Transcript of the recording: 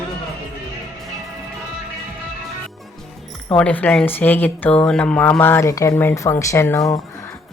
ನೋಡಿ ಫ್ರೆಂಡ್ಸ್, ಹೇಗಿತ್ತು ನಮ್ಮ ಮಾಮ ರಿಟೈರ್ಮೆಂಟ್ ಫಂಕ್ಷನ್ನು.